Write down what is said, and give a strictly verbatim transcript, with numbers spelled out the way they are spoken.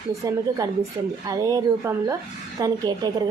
మిస్సమ్మకి కనిపిస్తుంది. అదే రూపంలో తన కేర్టేకర్గా.